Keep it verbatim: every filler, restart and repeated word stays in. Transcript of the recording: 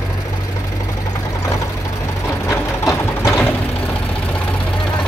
(no speech)